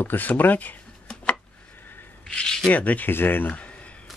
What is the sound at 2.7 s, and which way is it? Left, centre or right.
Speech, left.